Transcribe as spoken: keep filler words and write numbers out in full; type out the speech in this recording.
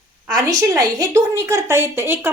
आणि शिलाई हे दोन्ही करता येतं एका.